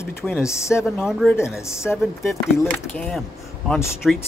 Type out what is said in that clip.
Between a 700 and a 750 lift cam on street